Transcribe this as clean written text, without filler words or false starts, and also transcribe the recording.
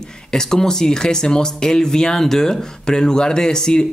Es como si dijésemos elle vient de, pero en lugar de decir